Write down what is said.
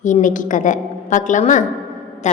இன்னைக்கு கதை பார்க்கலாமா?